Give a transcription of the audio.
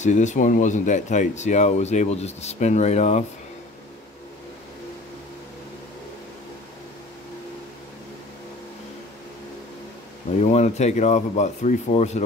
See, this one wasn't that tight. See how it was able just to spin right off? Now you want to take it off about 3/4 of the